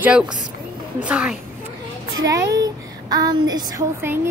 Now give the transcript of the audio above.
Jokes. I'm sorry. Today, this whole thing.